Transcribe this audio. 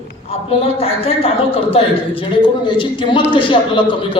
आपल्याला काय काय कामं करता येतील, जेणेकरून याची किंमत कशी आपल्याला कमी.